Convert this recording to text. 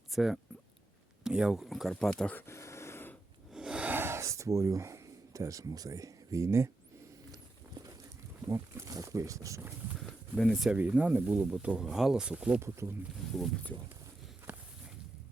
Це я в Карпатах створю теж музей війни. Ну, так вийшло, що якби не ця війна, не було б того галасу, клопоту, не було б цього.